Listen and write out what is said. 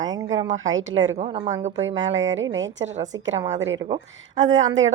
பயங்கரமாக ஹைட்டில் இருக்கும். நம்ம அங்கே போய் மேலே ஏறி நேச்சரை ரசிக்கிற மாதிரி இருக்கும். அது அந்த இடம்.